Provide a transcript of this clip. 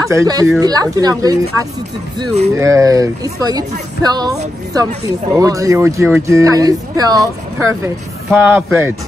Thank you. The last thing I'm going to ask you to do is for you to spell something for us. Can you spell perfect? Perfect.